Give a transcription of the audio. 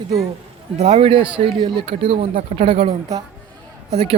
ಇದು ದ್ರಾವಿಡ ಶೈಲಿಯಲ್ಲಿ ಕಟ್ಟಿರುವಂಥ ಕಟ್ಟಡಗಳು ಅಂತ. ಅದಕ್ಕೆ.